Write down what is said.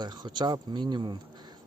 Хоча б мінімум.